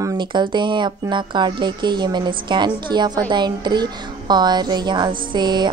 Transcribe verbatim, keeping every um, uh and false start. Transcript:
निकलते हैं अपना कार्ड लेके। ये मैंने स्कैन किया for the entry और यहाँ से।